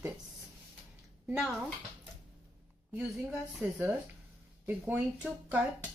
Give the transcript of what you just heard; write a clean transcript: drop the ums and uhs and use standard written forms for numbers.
This. Now, using our scissors, we're going to cut.